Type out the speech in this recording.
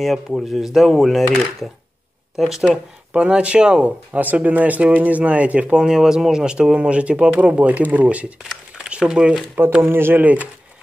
Я пользуюсь довольно редко. Так что поначалу, особенно если вы не знаете, вполне возможно, что вы можете попробовать и бросить, чтобы потом не жалеть.